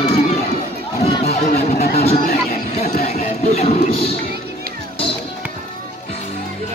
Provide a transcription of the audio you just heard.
Siguro para sa tao na kapapasok lang yan, Katang de la Cruz.